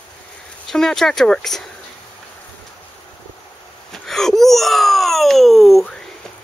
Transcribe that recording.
Show me how tractor works. Whoa!